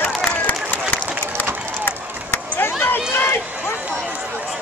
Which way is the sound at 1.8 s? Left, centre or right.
Left.